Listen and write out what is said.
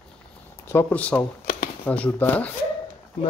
Só para o sal ajudar.